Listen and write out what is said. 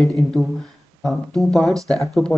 Into two parts, the Acropolis.